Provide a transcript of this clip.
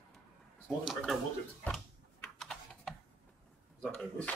Смотрим, как работает. Закрылась.